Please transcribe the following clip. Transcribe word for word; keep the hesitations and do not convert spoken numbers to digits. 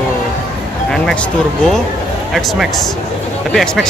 N-Max Turbo, X-Max. Tapi X-Max.